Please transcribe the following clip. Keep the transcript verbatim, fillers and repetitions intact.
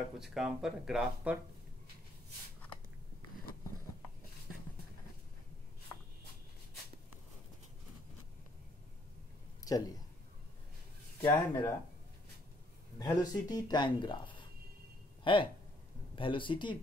कुछ काम पर, ग्राफ पर। चलिए, क्या है मेरा velocity time graph है, वेलोसिटी।